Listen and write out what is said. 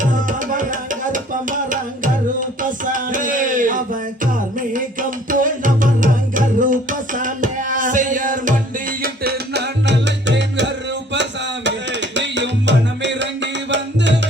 வராங்கருப்ப வராங்கருப்பசாமி, அவன் கார்மேகம் போல வராங்கருப்பசாமி. செய்யார் மண்டியிட்டு நான் அழைத்தேன் கருப்பசாமி, நீயும் மனமிறங்கி வந்து.